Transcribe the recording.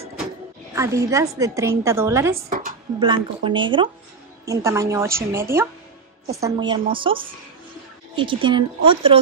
Adidas de $30, blanco con negro, en tamaño 8,5. Están muy hermosos. Y aquí tienen otros.